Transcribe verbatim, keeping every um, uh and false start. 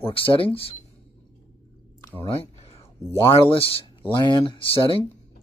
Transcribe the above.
Network settings. All right. Wireless LAN setting.